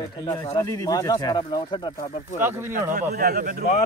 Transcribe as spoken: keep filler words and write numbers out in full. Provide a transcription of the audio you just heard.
ठंडा सारा माल ना सारा बनाओ, ठंडा ठंडा भरपूर। कख भी नहीं होना बापू।